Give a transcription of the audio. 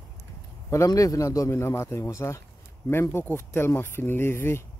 Pandan m leve nan dòmi nan maten konsa, men m poko tèlman fin leve.